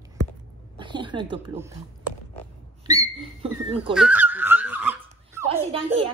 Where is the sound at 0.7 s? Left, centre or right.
Centre.